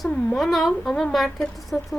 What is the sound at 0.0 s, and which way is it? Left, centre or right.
Speech, centre.